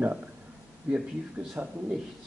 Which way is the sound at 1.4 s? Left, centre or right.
Centre.